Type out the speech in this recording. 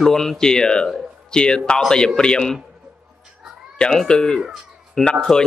ខ្លួនជាតោតយព្រាមអញ្ចឹងគឺនឹកឃើញ។